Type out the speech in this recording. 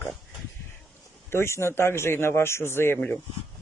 Точно так же і на вашу землю.